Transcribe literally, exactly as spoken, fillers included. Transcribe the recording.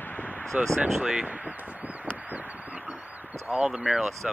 So essentially, it's all the Marula stuff.